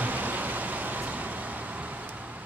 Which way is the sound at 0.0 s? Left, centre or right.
Right.